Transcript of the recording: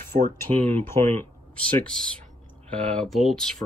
14.6 volts for